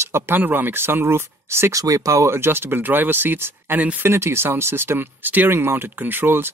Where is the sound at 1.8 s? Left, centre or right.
Right.